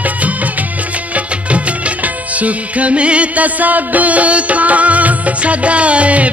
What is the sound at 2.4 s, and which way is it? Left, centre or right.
Music, right.